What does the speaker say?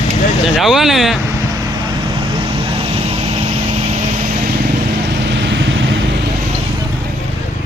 જાવ ને.